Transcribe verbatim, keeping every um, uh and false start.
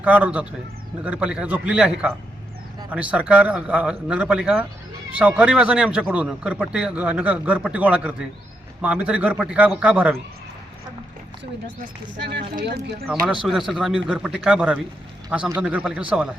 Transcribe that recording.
का अडवलं जातोय? नगरपालिका झोपलेली आहे का? आणि सरकार अ, अ, नगरपालिका सावकारी व्याजाने आमच्याकडून करपट्टी ग- नगर घरपट्टी गोळा करते, मग आम्ही तरी घरपट्टी का का भरावी? सुविधाच नसतील तर आम्हाला योग्य. आम्हाला सुविधा असेल तर आम्ही घरपट्टी का भरावी, असा आमचा नगरपालिकेला सवाल आहे.